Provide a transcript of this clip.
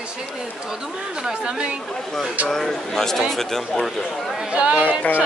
Todo mundo, nós também. Nós estamos vendendo hambúrguer.